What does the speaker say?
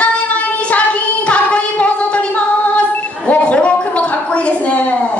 前にシャキーン、かっこいいポーズを取ります。お、このくもかっこいいですね。